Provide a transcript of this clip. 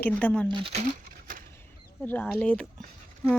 ఇద్దామన్నట్టు రాలేదు.